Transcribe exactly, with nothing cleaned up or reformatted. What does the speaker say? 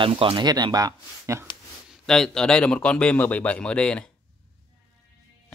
Còn hết em báo nhá. Đây, ở đây là một con bê em bảy bảy em đê này.